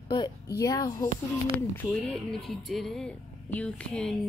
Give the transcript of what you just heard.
But yeah, hopefully you enjoyed it, and if you didn't, you can